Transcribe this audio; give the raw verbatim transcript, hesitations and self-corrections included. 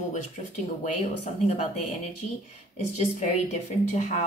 Was drifting away, or something about their energy is just very different to how